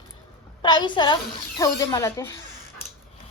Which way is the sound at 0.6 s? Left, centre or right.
Centre.